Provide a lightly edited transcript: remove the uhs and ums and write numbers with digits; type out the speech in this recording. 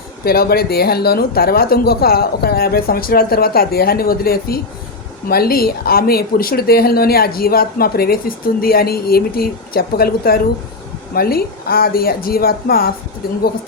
పిలువబడే దేహంలోను, తర్వాత ఇంకొక 50 సంవత్సరాల తర్వాత ఆ దేహాన్ని వదిలేసి మళ్ళీ ఆమె పురుషుడి దేహంలోనే ఆ జీవాత్మ ప్రవేశిస్తుంది అని ఏమిటి చెప్పగలుగుతారు? మళ్ళీ ఆ జీవాత్మ ఇంకొక.